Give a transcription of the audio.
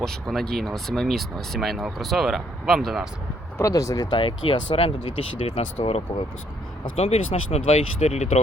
Пошуку надійного семимісного сімейного кросовера, вам до нас. В продаж залітає Kia Sorento 2019 року випуску. Автомобіль оснащено 2,4 літровим.